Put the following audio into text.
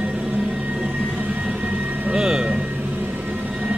Ugh.